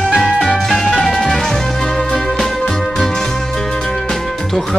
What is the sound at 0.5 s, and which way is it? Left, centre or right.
Music, left.